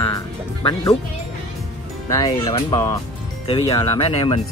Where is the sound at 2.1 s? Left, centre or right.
Centre.